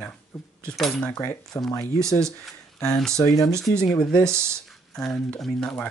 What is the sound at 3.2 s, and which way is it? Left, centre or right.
Speech, left.